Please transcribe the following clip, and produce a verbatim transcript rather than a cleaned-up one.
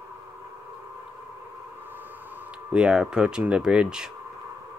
We are approaching the bridge.